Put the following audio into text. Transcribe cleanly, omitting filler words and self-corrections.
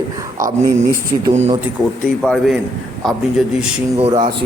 আপনি নিশ্চিত উন্নতি করতেই পারবেন। আপনি যদি সিংহ রাশি।